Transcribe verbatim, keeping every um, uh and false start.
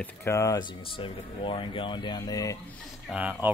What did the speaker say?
The car, as you can see, we've got the wiring going down there. Uh, I've